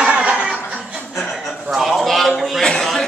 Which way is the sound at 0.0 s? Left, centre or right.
Right.